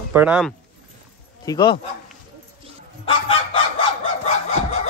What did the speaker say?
प्रणाम, ठीक हो?